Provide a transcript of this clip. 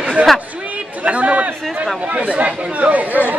I don't know what this is, but I will hold it.